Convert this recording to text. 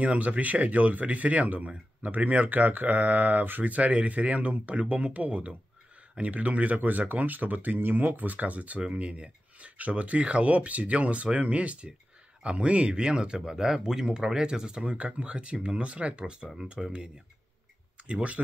Они нам запрещают делать референдумы. Например, как в Швейцарии референдум по любому поводу. Они придумали такой закон, чтобы ты не мог высказывать свое мнение. Чтобы ты, холоп, сидел на своем месте. А мы, Венетеба, да, будем управлять этой страной как мы хотим. Нам насрать просто на твое мнение. И вот что.